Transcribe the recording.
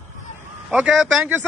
Okay, thank you.